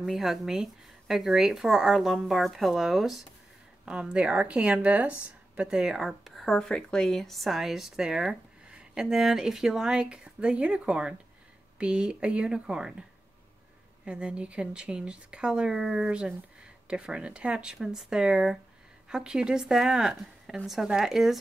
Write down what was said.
Hugme, a great for our lumbar pillows. They are canvas, but they are perfectly sized there. And then if you like the unicorn, be a unicorn. And then you can change the colors and different attachments there. How cute is that? And so that is